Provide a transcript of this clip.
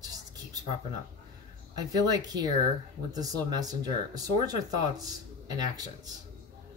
Just keeps popping up. I feel like here with this little messenger, swords are thoughts and actions.